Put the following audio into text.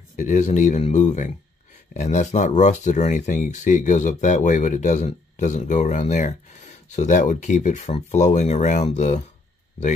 It isn't even moving. And that's not rusted or anything. You can see it goes up that way, but it doesn't go around there. So that would keep it from flowing around the